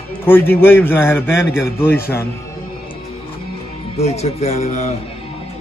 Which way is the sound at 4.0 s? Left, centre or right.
Left.